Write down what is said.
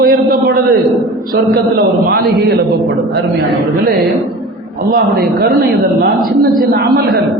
உயர்த்தப்படுது, சொர்க்கத்தில் ஒரு மாளிகை எழுப்பப்படுது. அருமையானவர்களே, அல்லாஹுடைய கருணை இதெல்லாம் சின்ன சின்ன அமல்கள்.